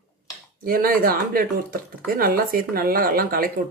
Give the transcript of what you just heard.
ஏன்னா இது ஆம்லேட் ஊற்றுறதுக்கு நல்லா சேர்த்து நல்லா எல்லாம் கலக்கி.